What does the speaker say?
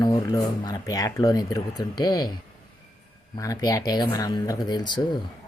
ఊర్లో మన పేటలోనే తిరుగుతుంటే మన పేటేగా మన అందరికీ తెలుసు.